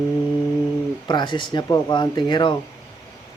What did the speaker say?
Process niya po, kaantingero.